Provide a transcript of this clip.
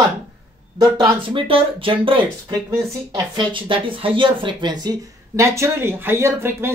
The transmitter generates frequency FH, that is higher frequency. Naturally, higher frequency.